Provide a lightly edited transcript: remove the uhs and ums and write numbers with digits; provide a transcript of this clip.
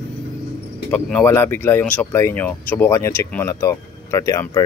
Pag nawala bigla yung supply nyo, subukan nyo check muna to, 30 ampere.